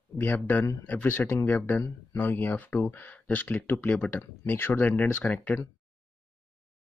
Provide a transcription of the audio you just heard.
We have done every setting we have done. Now you have to just click to play button. Make sure the internet is connected.